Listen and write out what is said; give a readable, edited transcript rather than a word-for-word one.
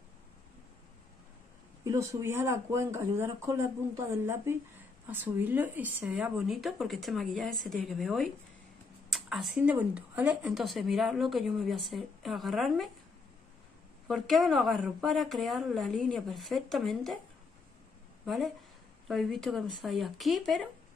Y lo subís a la cuenca, ayudaros con la punta del lápiz a subirlo y se vea bonito, porque este maquillaje se tiene que ver hoy así de bonito, ¿vale? Entonces mirad lo que yo me voy a hacer, agarrarme. ¿Por qué me lo agarro? Para crear la línea perfectamente, ¿vale? Lo habéis visto que me sale aquí, pero